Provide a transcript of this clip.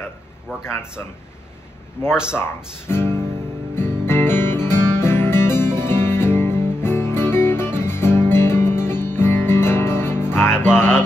Work on some more songs. I love